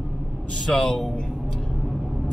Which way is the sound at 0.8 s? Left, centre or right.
Centre.